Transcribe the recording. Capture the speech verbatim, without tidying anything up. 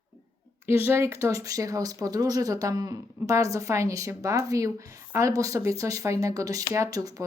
Jeżeli ktoś przyjechał z podróży, to tam bardzo fajnie się bawił albo sobie coś fajnego doświadczył w